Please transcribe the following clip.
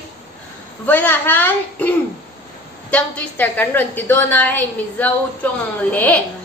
Vawiinah hian tongue twister kan rawn ti dawn a, hei Mizo tawng leh.